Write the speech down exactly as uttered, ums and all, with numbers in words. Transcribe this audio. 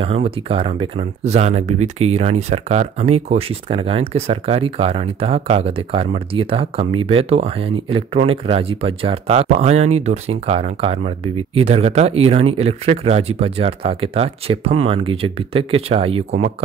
وتی کاراں بکنند۔ زانگ ببیت کہ ایرانی سرکار ہمے کوشست کنگا انت کہ سرکاری کارانی تہا کاگد کارمردی تہا کمی بیت و آیانی الیکٹرونک راجی پجار تاک پہ آیانی درسیں کاراں کارمرد ببیت۔ ای درگتا ایرانی الیکٹرک راجی پجار تاک تہا چپ ہم مانگیجگ بیتگ کہ چہ آئی کمک۔